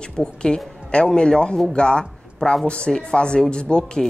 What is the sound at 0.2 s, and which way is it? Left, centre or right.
A woman's voice, left.